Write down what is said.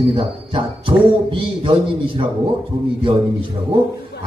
자, 조미려님이시라고.